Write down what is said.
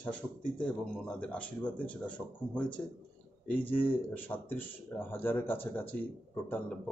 শক্তিতে এবং ওনাদের আশীর্বাদে সেটা সক্ষম হয়েছে। এই যে 37,000-এর কাছাকাছি টোটাল।